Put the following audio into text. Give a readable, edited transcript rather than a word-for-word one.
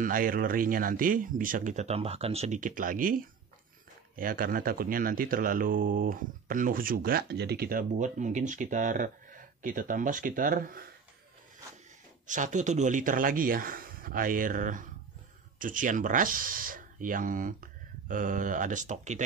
Air lerihnya nanti bisa kita tambahkan sedikit lagi ya, karena takutnya nanti terlalu penuh juga. Jadi kita buat mungkin sekitar, kita tambah sekitar 1 atau 2 liter lagi ya air cucian beras yang ada stok kita.